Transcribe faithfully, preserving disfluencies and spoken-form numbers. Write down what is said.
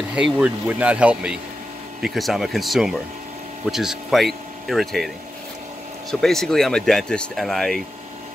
Hayward would not help me because I'm a consumer, which is quite irritating. So basically, I'm a dentist and I